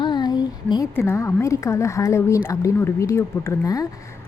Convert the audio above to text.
Hi, நேற்று நான் அமெரிக்காவில் ஹாலோவீன் அப்படின்னு ஒரு வீடியோ போட்டிருந்தேன்.